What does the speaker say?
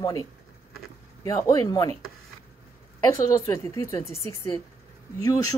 Money. You are owing money. Exodus 23:26 se you should.